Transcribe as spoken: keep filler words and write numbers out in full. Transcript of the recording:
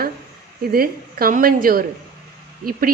இது கம்மஞ்சோறு. இப்படி.